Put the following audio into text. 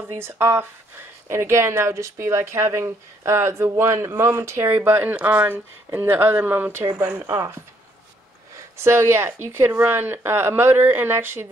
Of these off, and again that would just be like having the one momentary button on and the other momentary button off. So yeah, you could run a motor, and actually